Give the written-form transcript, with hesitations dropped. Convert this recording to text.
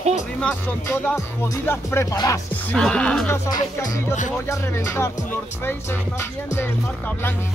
Tus rimas son todas jodidas preparadas. Nunca sabes que aquí yo te voy a reventar. Tu North Face es más bien de marca blanca.